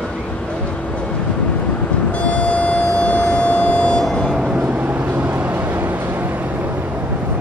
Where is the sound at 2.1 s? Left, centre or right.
Left.